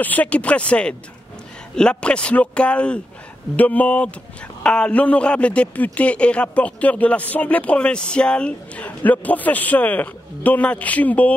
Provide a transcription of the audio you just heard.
Ce qui précède, la presse locale demande à l'honorable député et rapporteur de l'Assemblée provinciale, le professeur Donat Chimbo,